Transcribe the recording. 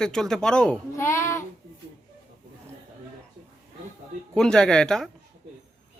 চলতে পারো? হ্যাঁ। কোন জায়গায় এটা?